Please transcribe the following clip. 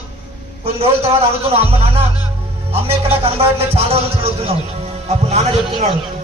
కొన్ని రోజుల తర్వాత అడుగుతున్నావు, అమ్మ నాన్న అమ్మ ఎక్కడ కనబడట్లేదు చాలా రోజుల నుంచి అడుగుతున్నావు. అప్పుడు నాన్న చెప్తున్నాడు.